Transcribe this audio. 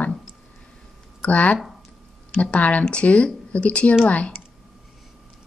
Grab the bottom two, hook it to your right.